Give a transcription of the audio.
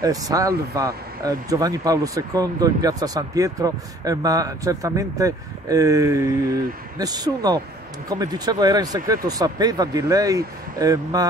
Salva Giovanni Paolo II in piazza San Pietro, ma certamente nessuno, come dicevo, era in segreto, sapeva di lei, ma